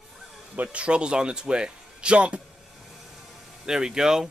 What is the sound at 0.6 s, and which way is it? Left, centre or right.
Speech, right.